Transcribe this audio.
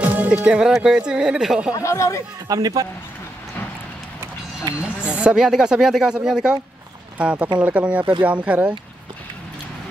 एक कैमरा कोई अच्छी नहीं तो। अब निपा सब यहाँ दिखाओ, सब यहाँ दिखाओ, सब यहाँ दिखाओ। हाँ, तो अपना लड़का लोग यहाँ पे अभी आम खा रहा है।